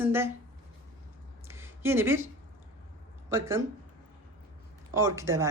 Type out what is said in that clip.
Yeni bir bakın orkide.